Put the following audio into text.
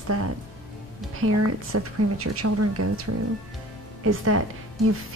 That parents of premature children go through is that you